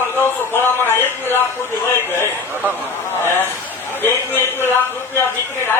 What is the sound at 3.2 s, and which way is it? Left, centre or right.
Speech, left.